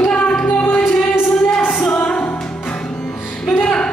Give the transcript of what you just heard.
Как мне выйти из леса? Ведь это